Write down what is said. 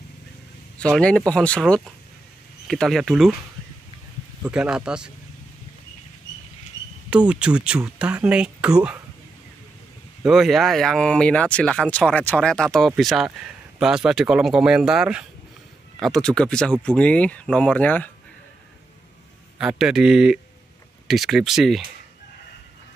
Soalnya ini pohon serut. Kita lihat dulu bagian atas. 7 juta nego. Tuh ya, yang minat silahkan coret-coret atau bisa bahas-bahas di kolom komentar, atau juga bisa hubungi nomornya ada di deskripsi.